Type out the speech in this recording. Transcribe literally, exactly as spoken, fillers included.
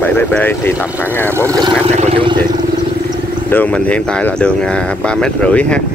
Bảy B B thì tầm khoảng bốn mươi mét nha cô chú anh chị. Đường mình hiện tại là đường ba mét rưỡi ha.